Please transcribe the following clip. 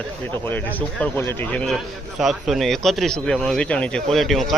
તો quality super quality છે મિત્રો. 731 રૂપિયામાં વેચાણી છે. ક્વોલિટીમાં.